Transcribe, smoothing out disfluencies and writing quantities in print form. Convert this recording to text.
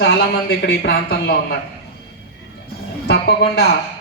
చాలా మంది ఇక్కడ ఈ ప్రాంతంలో ఉన్నారు. తప్పకుండా.